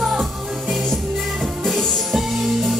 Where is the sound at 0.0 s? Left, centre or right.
Centre.